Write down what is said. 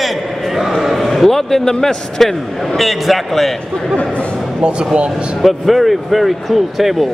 Blood in the mess tin. Exactly. Lots of ones. But very, very cool table.